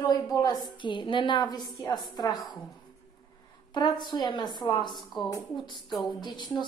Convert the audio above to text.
Zdroj bolesti, nenávisti a strachu. Pracujeme s láskou, úctou, vděčností.